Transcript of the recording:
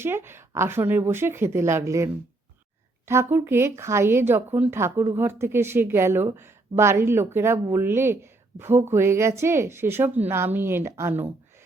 আসনে বসে খেতে লাগলেন। ঠাকুরকে খাইয়ে যখন ঠাকুর ঘর থেকে সে গেল, বাড়ির লোকেরা বললে, ভোগ হয়ে গেছে, সেসব নামিয়ে আনো।